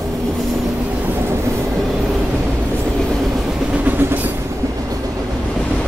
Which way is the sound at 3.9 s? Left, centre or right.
Right.